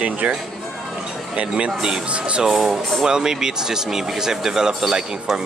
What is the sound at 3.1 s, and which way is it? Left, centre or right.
Speech, centre.